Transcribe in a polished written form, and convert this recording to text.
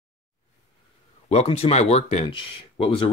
Welcome to my workbench. What was